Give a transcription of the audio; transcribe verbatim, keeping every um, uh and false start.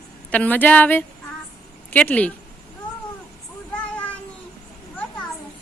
તને મજા આવે? કેટલી? ઉડાવાની.